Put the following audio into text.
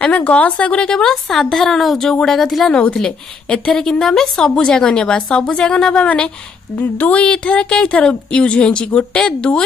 ଆମେ ଗସାଗୁରେ କେବଳ ସାଧାରଣ ଯୋଉଗୁଡାକ ଥିଲା ନଉଥିଲେ, ଏଥିରେ କିନ୍ତୁ ଆମେ ସବୁ ଯାକ ନେବା। ସବୁ ଯାକ ନେବା ମାନେ 2 ଏଠାରେ କେଇଥର ୟୁଜ୍ ହେଇଛି? 1, 2।